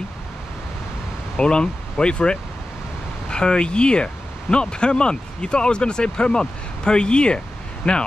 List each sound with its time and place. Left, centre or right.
1.3 s speech: left